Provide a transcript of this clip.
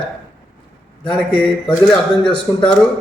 దానికి ప్రజలే అర్థం చేసుకుంటారు.